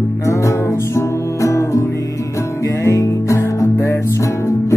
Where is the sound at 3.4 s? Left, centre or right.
Left.